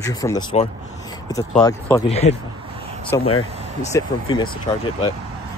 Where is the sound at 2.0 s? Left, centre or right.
Left.